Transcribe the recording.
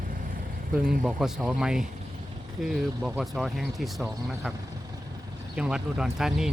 เบิ่งบขสใหม่ คือบขสแห่งที่2นะครับ จังหวัดอุดรธานี